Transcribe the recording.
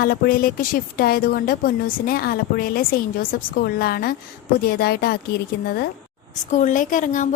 ആലപ്പുഴയിലേക്ക് shift ആയതുകൊണ്ട് പൊന്നൂസിനെ ആലപ്പുഴയിലെ saint Joseph സ്കൂളിലാണ് പുതിയതായിട്ടാക്കിയിരിക്കുന്നത്. സ്കൂളിലേക്ക് ഇറങ്ങാൻ.